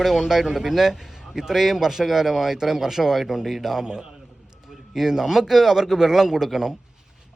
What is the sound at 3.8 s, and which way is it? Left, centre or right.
A man's voice, centre.